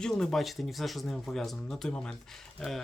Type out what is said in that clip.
Бджіл не бачити, ні все, що з ними пов'язано на той момент.